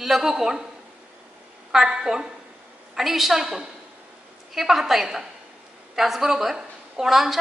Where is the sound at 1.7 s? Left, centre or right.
Centre.